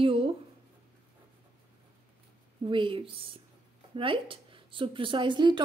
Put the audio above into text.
Waves, right? So precisely